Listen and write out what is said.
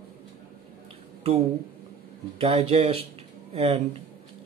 To digest and